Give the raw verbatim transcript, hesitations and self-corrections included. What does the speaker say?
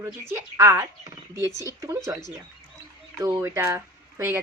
দিয়েছি আর দিয়েছি একটুখানি জলজিরা। তো এটা হয়ে গেছে।